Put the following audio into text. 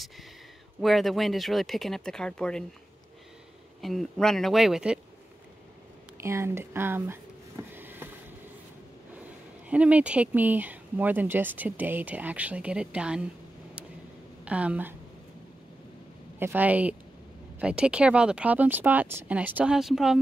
Where the wind is really picking up the cardboard and running away with it. And it may take me more than just today to actually get it done. If I take care of all the problem spots and I still have some problem